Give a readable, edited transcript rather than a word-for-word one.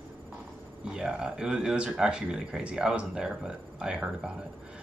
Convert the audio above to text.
Yeah, it was actually really crazy. I wasn't there, but I heard about it.